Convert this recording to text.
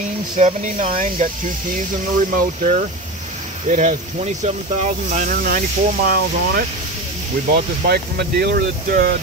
1979, got two keys in the remote there. It has 27,994 miles on it. We bought this bike from a dealer that